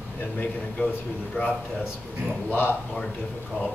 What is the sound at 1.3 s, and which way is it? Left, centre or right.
Speech, left.